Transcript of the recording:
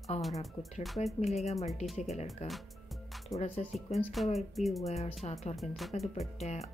और आपको thread work मिलेगा मल्टी से कलर का, थोड़ा सा सीक्वेंस का वर्क भी हुआ है और साथ ऑर्गेन्जा का दुपट्टा है।